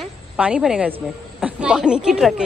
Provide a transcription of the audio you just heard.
पानी भरेगा इसमें? पानी की ट्रक है।